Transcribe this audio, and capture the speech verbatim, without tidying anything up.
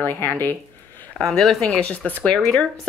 Really handy. Um, the other thing is just the square reader. So